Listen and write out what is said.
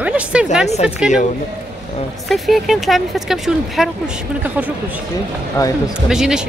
علاش الصيف العام اللي فات كانوا الصيفية كانت العام اللي فات كنمشيو للبحر وكلشي، كنا كنخرجوا كلشي. ما جيناش.